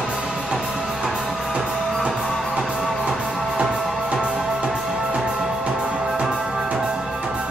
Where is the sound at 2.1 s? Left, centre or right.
Centre.